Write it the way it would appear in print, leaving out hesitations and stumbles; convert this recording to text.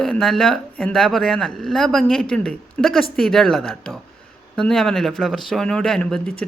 നല്ല എന്താ പറയുക, നല്ല ഭംഗിയായിട്ടുണ്ട്. ഇതൊക്കെ സ്ഥിരമുള്ളതാട്ടോ. ഇതൊന്നും ഞാൻ പറഞ്ഞില്ല, ഫ്ലവർ ഷോനോട് അനുബന്ധിച്ചിട്ട്.